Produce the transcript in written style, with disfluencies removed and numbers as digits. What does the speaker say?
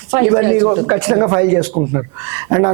ఇవన్నీ ఖచ్చితంగా ఫైల్ చేసుకుంటున్నారు. అండ్.